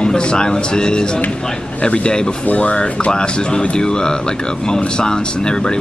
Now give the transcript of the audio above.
Moment of silences, and every day before classes we would do like a moment of silence, and everybody